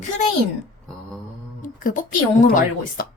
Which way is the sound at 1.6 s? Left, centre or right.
Left.